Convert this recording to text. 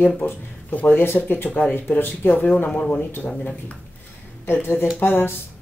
Tiempos, pues podría ser que chocarais, pero sí que os veo un amor bonito también aquí. El 3 de espadas.